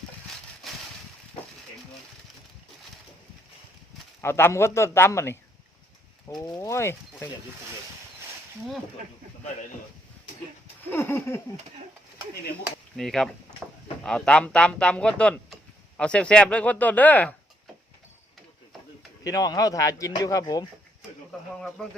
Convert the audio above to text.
เอาตำคนต้นตำมันนี่ โอ้ย นี่ครับ เอาตำตำตำคนต้น เอาแซ่บๆเลยคนต้นเด้อ พี่น้องเฮาถ่ากินอยู่ครับผม ต้องห่วงครับเบิ่ง